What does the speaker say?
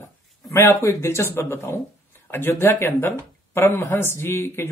मैं आपको एक दिलचस्प बात बताऊं, अयोध्या के अंदर परमहंस जी के जो